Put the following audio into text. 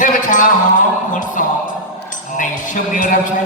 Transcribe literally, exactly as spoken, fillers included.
ทพชาหอมหวนสอง ในช่วงนี้รับใช้